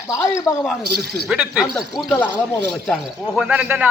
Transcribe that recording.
வாயு பகவானை விடுத்து அந்த கூந்தலை அலமோத வச்சாங்க. ஓஹோ, இந்த.